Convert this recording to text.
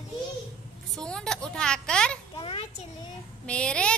सूंड उठाकर कहाँ चले? मेरे।